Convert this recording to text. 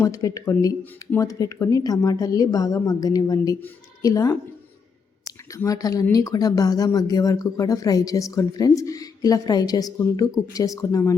మూత పెట్టుకోండి. మూత పెట్టుకొని టమాటాలని బాగా మగ్గనివ్వండి. ఇలా టమాటాలన్నీ కూడా బాగా మగ్గే వరకు కూడా ఫ్రై చేసుకోండి ఫ్రెండ్స్. ఇలా ఫ్రై చేసుకుంటూ కుక్ చేసుకున్నామంటే.